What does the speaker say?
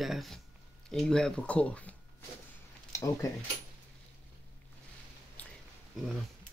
Death, and you have a cough. Okay. Well,